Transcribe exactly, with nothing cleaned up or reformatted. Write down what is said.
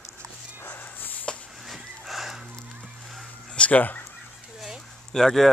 Let's go. You ready? Yeah, I guess.